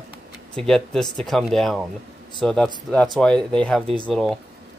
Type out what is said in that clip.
to get this to come down. So that's why they have these little